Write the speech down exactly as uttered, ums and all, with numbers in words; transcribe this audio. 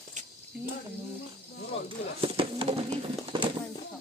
Hi ka nu. Nu hi.